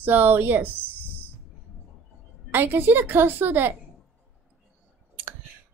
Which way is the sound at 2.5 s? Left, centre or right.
Right.